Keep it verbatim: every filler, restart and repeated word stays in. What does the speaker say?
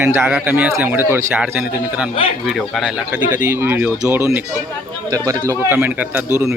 आणि जागा कमी असल्यामुळे थोडीशी अडचण येते मित्रांनो व्हिडिओ काढायला. कधी कधी व्हिडिओ जोडून निघतो, तर बरेच लोक कमेंट करतात दुरून.